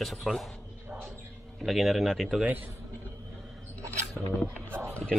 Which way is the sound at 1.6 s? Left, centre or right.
Centre.